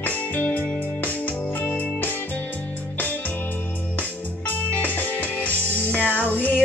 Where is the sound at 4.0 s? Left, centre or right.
Left.